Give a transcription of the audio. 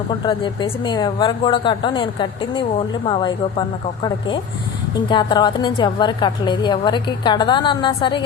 అనుకుంటారని చెప్పేసి మేము ఎవరికి కూడా కట్టాం. నేను కట్టింది ఓన్లీ మా వైగోపన్నకు ఒక్కడికే. ఇంకా ఆ తర్వాత నుంచి ఎవరికి కట్టలేదు. ఎవరికి కడదానన్నా సరే.